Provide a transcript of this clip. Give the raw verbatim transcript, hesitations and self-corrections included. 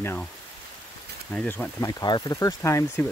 Now, I just went to my car for the first time to see what